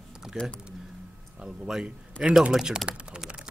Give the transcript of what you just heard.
Okay, by end of lecture today. How's that?